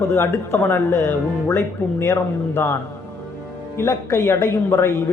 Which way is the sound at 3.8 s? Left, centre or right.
Left.